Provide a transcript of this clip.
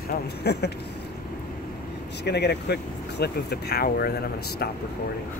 Come. Just gonna get a quick clip of the power and then I'm gonna stop recording.